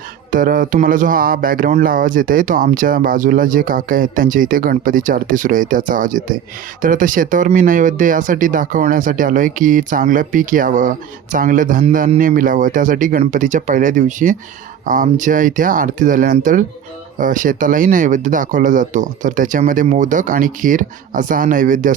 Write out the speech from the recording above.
तर तुम्हाला जो हा बॅकग्राऊंडला आवाज येत आहे तो आमच्या बाजूला जे काका आहेत त्यांच्या इथे गणपतीची आरती सुरू आहे, त्याचा आवाज येत आहे. तर आता शेतावर मी नैवेद्य यासाठी दाखवण्यासाठी आलो आहे की चांगलं पीक यावं, चांगलं धनधान्य मिळावं, त्यासाठी गणपतीच्या पहिल्या दिवशी आमच्या इथे आरती झाल्यानंतर शेतालाही नैवेद्य दाखवला जातो. तर त्याच्यामध्ये मोदक आणि खीर असा हा नैवेद्य.